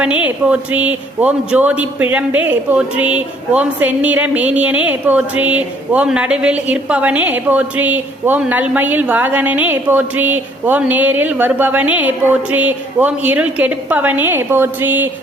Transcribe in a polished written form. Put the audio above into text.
போற்றி. ஓம் ஜோதி பிழம்பே போற்றி. ஓம் செந்நிற மேனியனே போற்றி. ஓம் நடுவில் இருப்பவனே போற்றி. ஓம் நல்மயில் வாகனனே போற்றி. ஓம் நேரில் வருபவனே போற்றி. ஓம் இருள் கெடுப்பவனே போற்றி.